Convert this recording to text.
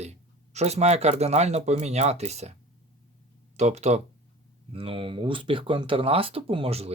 Щось має кардинально помінятися. Тобто, ну, успіх контрнаступу можливий.